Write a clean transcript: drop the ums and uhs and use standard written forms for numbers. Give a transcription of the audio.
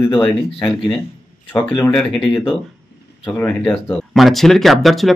দিতে পারিনি সাইকেল কিনে। 6 কিলোমিটার হেঁটে যেত, 6 কিলোমিটার হেঁটে আসতো। মানে ছেলের কি আবদার ছিল?